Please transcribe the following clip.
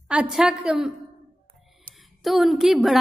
अच्छा, तो उनकी बड़ा।